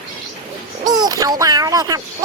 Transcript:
มีไข่ดาวด้วยครับ